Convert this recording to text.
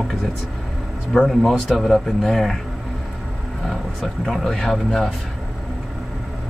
Because it's burning most of it up in there. Looks like we don't really have enough.